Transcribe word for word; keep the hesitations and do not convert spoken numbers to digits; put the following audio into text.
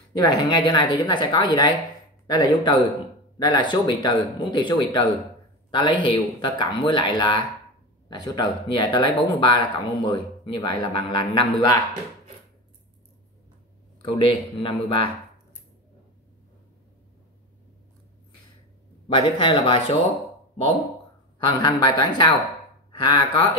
Như vậy thì ngay chỗ này thì chúng ta sẽ có gì đây? Đây là dấu trừ, đây là số bị trừ, muốn tìm số bị trừ, ta lấy hiệu, ta cộng với lại là là số trừ. Như vậy ta lấy bốn mươi ba là cộng với mười, như vậy là bằng là năm mươi ba. Câu D năm mươi ba. Bài tiếp theo là bài số bốn. Hoàn thành bài toán sau. Hà có